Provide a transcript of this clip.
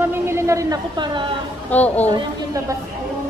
Mamimili na rin ako para Oo. sayang yung labas ko.